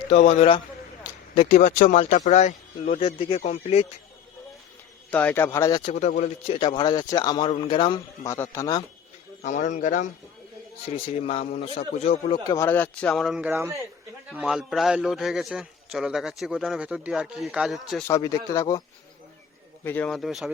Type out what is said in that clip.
তো বন্ধুরা দেখতে পাচ্ছ মালটা প্রায় লোডের দিকে কমপ্লিট। তা এটা ভাড়া যাচ্ছে কোথায় বলে দিচ্ছি, এটা ভাড়া যাচ্ছে আমারুন গ্রাম, ভাতার থানা, আমারুন গ্রাম। শ্রী শ্রী মা মনসা পুজো উপলক্ষে ভাড়া যাচ্ছে আমারুন গ্রাম। মাল প্রায় লোড হয়ে গেছে। চলো দেখাচ্ছি গোডাউনের ভেতর দিয়ে আর কি কাজ হচ্ছে, সবই দেখতে থাকো ভিডিওর মাধ্যমে সবই।